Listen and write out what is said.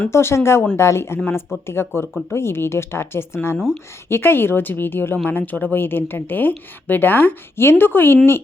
సంతోషంగా ఉండాలి అని మనస్ఫూర్తిగా కోరుకుంటూ ఈ వీడియో స్టార్ట్ చేస్తున్నాను. ఇక ఈరోజు వీడియోలో మనం చూడబోయేది ఏంటంటే, బిడ్డ ఎందుకు ఇన్ని